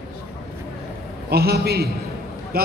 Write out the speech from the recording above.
A happy.